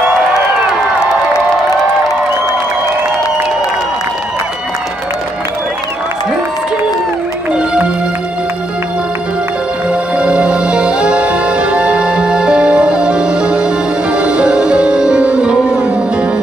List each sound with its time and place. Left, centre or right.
9.8 s music: right